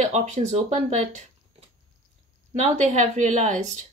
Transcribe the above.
Options open, but now they have realized.